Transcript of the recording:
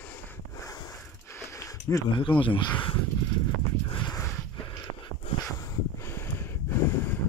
Miércoles, ¿cómo hacemos?